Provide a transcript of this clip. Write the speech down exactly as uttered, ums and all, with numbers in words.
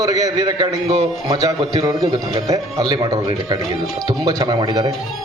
ಅವ್ರಿಗೆ ರೀ ರೆಕಾರ್ಡಿಂಗು ಮಜಾ ಗೊತ್ತಿರೋರಿಗೆ ಗೊತ್ತಾಗುತ್ತೆ. ಅಲ್ಲಿ ಮಾಡಿರೋ ರೀ ರೆಕಾರ್ಡಿಂಗ್ ಇದು ತುಂಬ ಚೆನ್ನಾಗಿ ಮಾಡಿದ್ದಾರೆ.